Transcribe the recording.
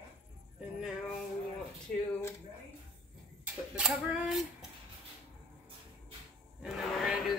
And now we want to put the cover on, and then we're going to do